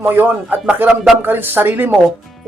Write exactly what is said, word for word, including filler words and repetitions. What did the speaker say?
Mo yon at makiramdam ka rin sa sarili mo.